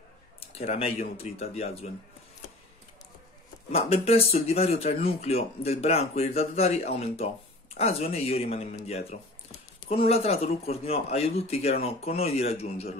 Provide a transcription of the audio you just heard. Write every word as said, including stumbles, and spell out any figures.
Che era meglio nutrita di Azuen. Ma ben presto il divario tra il nucleo del branco e i ritardatari aumentò. Azuen e io rimanemmo indietro. Con un latrato Luke ordinò agli adulti che erano con noi di raggiungerlo.